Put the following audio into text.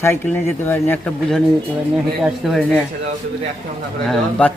Cycle নিয়ে যেতে পারি না, একটা বোঝা নিয়ে যেতে পারি না, হেঁটে আসতে পারি না। হ্যাঁ।